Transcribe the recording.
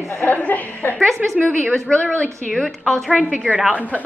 Christmas movie, it was really, really cute. I'll try and figure it out and put